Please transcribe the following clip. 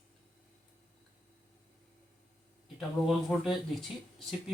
এটা আমরা 1 ভোল্টে দেখছি। সিপি।